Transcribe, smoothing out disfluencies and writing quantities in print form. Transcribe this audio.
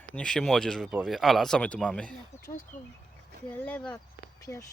Niech się młodzież wypowie. Ala, co my tu mamy? Na początku gleba.